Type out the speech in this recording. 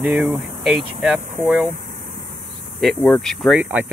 New HF coil. It works great. I